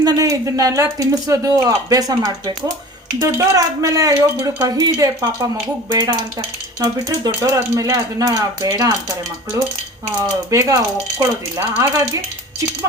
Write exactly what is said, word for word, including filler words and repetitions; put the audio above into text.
ಇದನ್ನೆಲ್ಲ ತಿನ್ನಿಸೋದು ಅಭ್ಯಾಸ ಮಾಡಬೇಕು. ದೊಡ್ಡವರಾದ್ಮೇಲೆ ಅಯ್ಯೋ ಬಿಡು, ಕಹಿ ಇದೆ ಪಾಪ ಮಗುಗೆ ಬೇಡ ಅಂತ ನಾವು ಬಿಟ್ಟರೆ, ದೊಡ್ಡವರಾದ್ಮೇಲೆ ಅದನ್ನು ಬೇಡ ಅಂತಾರೆ ಮಕ್ಕಳು, ಬೇಗ ಒಪ್ಕೊಳ್ಳೋದಿಲ್ಲ. ಹಾಗಾಗಿ ಚಿಕ್ಕ.